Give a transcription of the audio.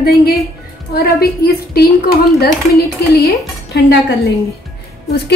देंगे और अभी इस टीन को हम 10 मिनट के लिए ठंडा कर लेंगे। उसके